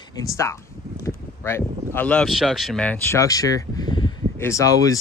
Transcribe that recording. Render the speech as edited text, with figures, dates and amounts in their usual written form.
In style, right? I love Saxure, man. Saxure is always